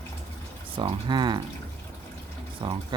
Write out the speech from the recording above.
25 29.